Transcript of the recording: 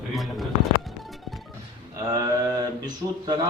Бішут Тарас.